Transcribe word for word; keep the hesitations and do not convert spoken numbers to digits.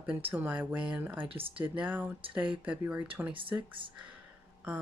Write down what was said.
Up until my weigh-in I just did now, today, February twenty-sixth.